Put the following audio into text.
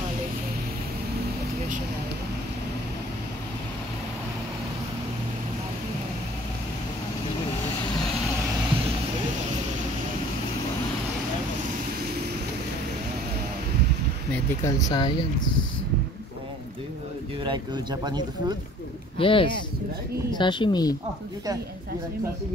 College of Educational. Medical science. Do you like Japanese food? Yes. Sushi. Sashimi. Oh, you can. You like sashimi?